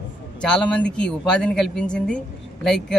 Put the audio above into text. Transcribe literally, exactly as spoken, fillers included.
చాలామందికి ఉపాధిని కల్పించింది. లైక్.